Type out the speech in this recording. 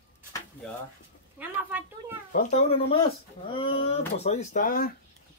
Ya. Nada más falta una. Falta una nomás. Ah, pues ahí está.